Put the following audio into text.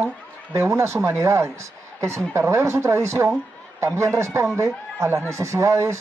De unas humanidades que, sin perder su tradición, también responde a las necesidades.